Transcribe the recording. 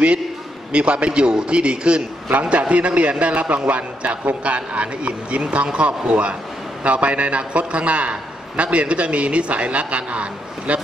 วิตมีความเป็นอยู่ที่ดีขึ้น หลังจากที่นักเรียนได้รับรางวัลจากโครงการอ่านให้อิ่มยิ้มทั้งครอบครัว ต่อไปในอนาคตข้างหน้า นักเรียนก็จะมีนิสัยรักการอ่านและ